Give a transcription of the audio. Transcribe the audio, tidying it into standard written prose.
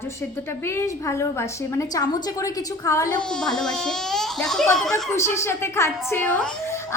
সেদ্ধটা বেশ ভালোবাসে, মানে চামচে করে কিছু খাওয়ালেও খুব ভালোবাসে। দেখো কতটা খুশির সাথে খাচ্ছে ও।